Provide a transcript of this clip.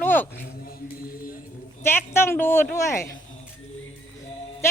ลูก แจ็คต้องดูด้วย แจ